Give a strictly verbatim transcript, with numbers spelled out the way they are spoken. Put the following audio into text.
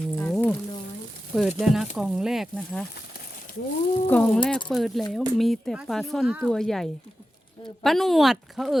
เปิดแล้วนะกล่องแรกนะคะ กล่องแรกเปิดแล้วมีแต่ปลาซ่อนตัวใหญ่ ปลาหนวดเขาเอ